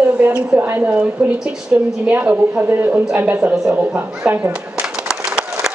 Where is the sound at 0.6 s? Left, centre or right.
Right.